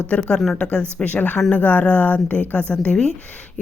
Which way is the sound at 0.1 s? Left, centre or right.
Left.